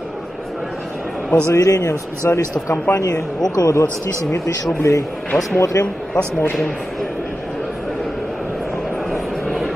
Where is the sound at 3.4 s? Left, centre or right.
Left.